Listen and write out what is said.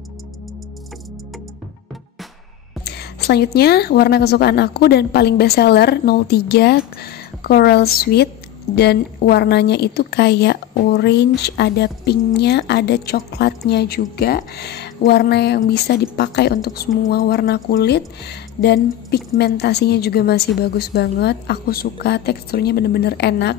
Selanjutnya, warna kesukaan aku dan paling bestseller 03 Coral Sweet, dan warnanya itu kayak orange, ada pinknya, ada coklatnya juga. Warna yang bisa dipakai untuk semua warna kulit dan pigmentasinya juga masih bagus banget. Aku suka teksturnya bener-bener enak.